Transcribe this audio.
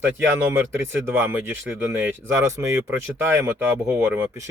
Стаття номер 32, ми дійшли до неї. Зараз ми її прочитаємо та обговоримо. Пишіть.